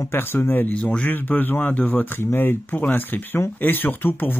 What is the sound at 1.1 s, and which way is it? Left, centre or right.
Speech, left.